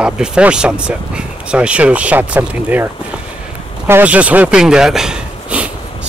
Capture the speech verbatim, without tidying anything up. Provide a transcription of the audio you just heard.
Uh, before sunset, so I should have shot something there. I was just hoping that.